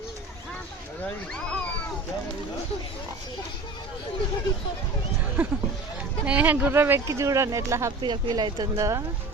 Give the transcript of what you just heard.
నేహ గుర్రం ఎక్కి చూడండి ఎట్లా హ్యాపీగా ఫీల్ అవుతుందో.